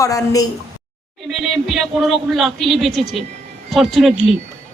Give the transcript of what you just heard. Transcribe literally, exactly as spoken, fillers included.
করার নেই। এমএলএ এমপিরা কোনো রকম লাকিলি বেঁচেছে, ফরচুনেটলি।